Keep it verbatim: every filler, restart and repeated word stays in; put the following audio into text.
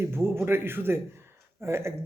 ভুয়ো ভোটের ইস্যুতে এক।